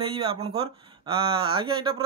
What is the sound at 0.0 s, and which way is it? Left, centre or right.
Speech, right.